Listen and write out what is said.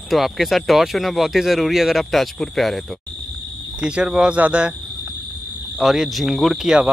तो आपके साथ टॉर्च होना बहुत ही ज़रूरी है अगर आप ताजपुर पे आ रहे हैं तो। कीचड़ बहुत ज़्यादा है और ये झिंगुर की आवाज़।